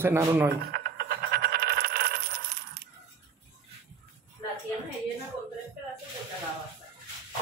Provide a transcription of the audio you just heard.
Cenaron hoy? La tienda se llena con 3 pedazos de calabaza.